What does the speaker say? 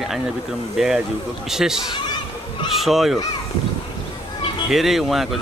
आइना विक्रम बेगाज्यूको विशेष सहयोग धेरै उहाँको।